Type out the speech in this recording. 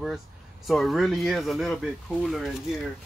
So it really is a little bit cooler in here.